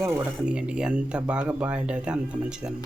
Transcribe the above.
ఉడకనియండి. ఎంత బాగా బాయిల్డ్ అయితే అంత మంచిదన్నమాట.